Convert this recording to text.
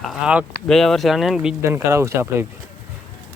આ ગયા વર્ષે આને બીજદાન કરાવવું છે આપણે.